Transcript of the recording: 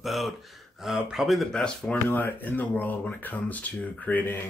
About probably the best formula in the world when it comes to creating